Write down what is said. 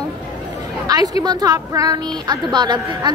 Ice cream on top, brownie at the bottom. And